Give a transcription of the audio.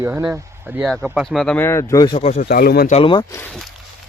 હે ને હજી આ કપાસમાં તમે જોઈ શકો છો ચાલુમાં ને ચાલુમાં.